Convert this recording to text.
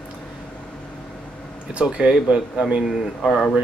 It's okay, but I mean, our